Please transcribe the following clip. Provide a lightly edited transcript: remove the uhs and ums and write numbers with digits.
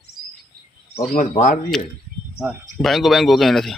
પગમાં ભાર દે. ભાંગો ભાંગો કંઈ નથી.